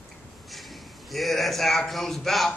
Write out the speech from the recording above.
Yeah, that's how it comes about.